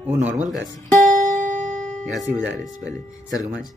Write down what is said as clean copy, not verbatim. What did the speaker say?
वो नॉर्मल काशी, काशी बजा रहे पहले सरगमा।